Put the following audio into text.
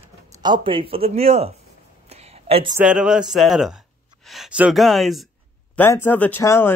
I'll pay for the meal, etc., etc. So guys, that's how the challenge.